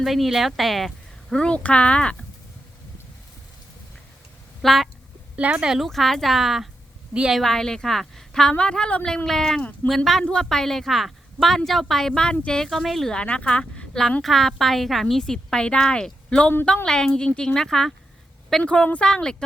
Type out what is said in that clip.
ไว้นี่แล้วแต่ลูกค้า แล้วแต่ลูกค้าจะ DIY เลยค่ะ ถามว่าถ้าลมแรงๆ เหมือนบ้านทั่วไปเลยค่ะ บ้านเจ้าไปบ้านเจ๊ก็ไม่เหลือนะคะ หลังคาไปค่ะ มีสิทธิ์ไปได้ ลมต้องแรงจริงๆนะคะ เป็นโครงสร้างเหล็ก